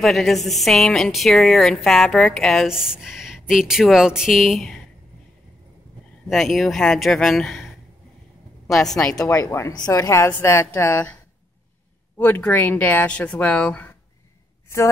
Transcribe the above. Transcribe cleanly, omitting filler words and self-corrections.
But it is the same interior and fabric as the 2LT that you had driven last night, the white one. So it has that wood grain dash as well. Still